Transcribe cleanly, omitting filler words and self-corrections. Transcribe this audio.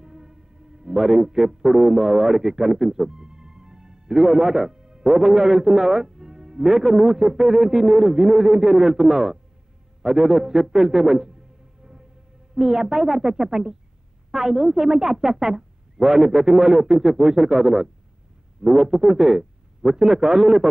మరింకెప్పుడు మా వాడికి కనిపించొద్దు. ఇదిగో మాట, కోపంగా వెళ్తున్నావా లేక నువ్వు చెప్పేదేంటి నేను వినేదేంటి అని వెళ్తున్నావా? అదేదో చెప్పెళ్తే మంచిది. మీ అబ్బాయి గారితో చెప్పండి, ఆయన ఏం చేయమంటే అది చేస్తాను. వాడిని బ్రతిమాలి ఒప్పించే పొజిషన్ కాదు నాది. నువ్వు ఒప్పుకుంటే వచ్చిన కారులోనే.